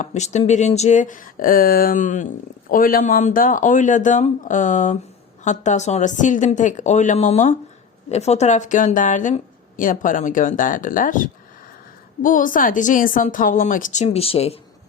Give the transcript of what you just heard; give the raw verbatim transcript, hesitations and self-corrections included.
Yapmıştım. Birinci e, oylamamda oyladım. E, hatta sonra sildim tek oylamamı ve fotoğraf gönderdim. Yine paramı gönderdiler. Bu sadece insanı tavlamak için bir şey.